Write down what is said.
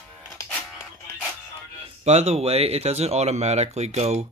By the way, it doesn't automatically go.